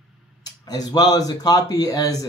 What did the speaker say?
As well as a copy as